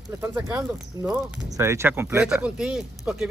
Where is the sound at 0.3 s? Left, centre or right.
Centre.